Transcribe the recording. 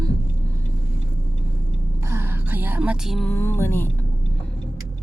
พาขยะมาถิ่มมื้อนี้